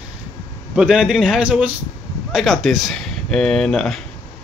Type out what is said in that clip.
But then I didn't have it, so I got this, and.